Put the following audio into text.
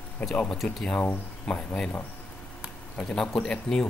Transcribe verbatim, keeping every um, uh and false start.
ມັນຈະອອກມາຈຸດທີ່ເຮົາໝາຍໄວ້ເນາະ. ຫຼັງຈາກນັ້ນກົດ add new.